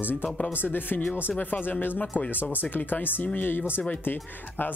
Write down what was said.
Então, para você definir, você vai fazer a mesma coisa, é só você clicar em cima e aí você vai ter as